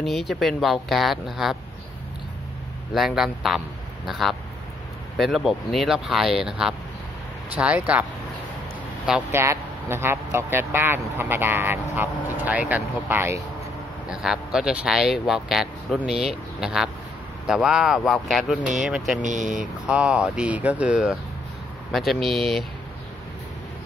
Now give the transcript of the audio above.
นี้จะเป็นวาล์วแก๊สนะครับ แรงดันต่ำนะครับ เป็นระบบนิรภัยนะครับ ใช้กับ เตาแก๊สนะครับ เตาแก๊สบ้านธรรมดานะครับ ที่ใช้กันทั่วไป นะครับ ก็จะใช้วาล์วแก๊สรุ่นนี้นะครับ แต่ว่าวาล์วแก๊สรุ่นนี้มันจะมีข้อดีก็คือ มันจะมี